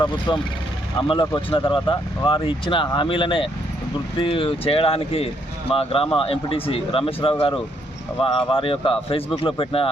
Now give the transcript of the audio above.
ప్రభుత్వం అమల్లోకి వచ్చిన తర్వాత వారు ఇచ్చిన హామీలనే గుర్తు చేయడానికి మా గ్రామ ఎంపీటీసీ రమేష్ రావు గారు వారి యొక్క ఫేస్బుక్లో పెట్టిన.